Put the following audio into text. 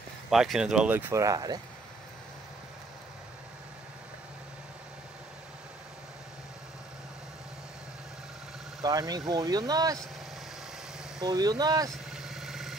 Maar ik vind het wel leuk voor haar, hè. Timing, voorwiel naast. Voorwiel naast.